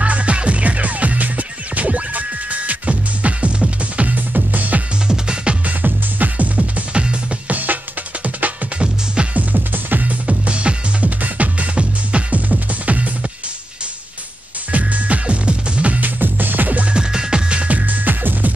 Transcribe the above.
Together.